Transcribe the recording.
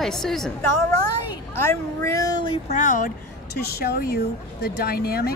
Hi, Susan. All right. I'm really proud to show you the dynamic.